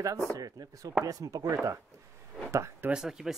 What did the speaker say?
Dado certo, né? Porque eu sou péssimo pra cortar. Tá, então essa aqui vai